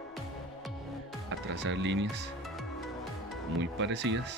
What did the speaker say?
a trazar líneas muy parecidas.